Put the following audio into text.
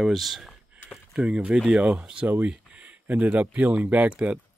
I was doing a video, so we ended up peeling back that